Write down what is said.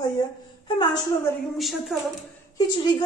Payı. Hemen şuraları yumuşatalım. Hiç.